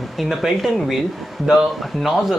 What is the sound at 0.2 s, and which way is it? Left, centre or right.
Speech, centre.